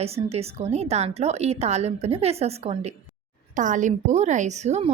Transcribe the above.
రైస్ని తీసుకొని దాంట్లో ఈ తాలింపుని వేసేసుకోండి. తాలింపు రైసు.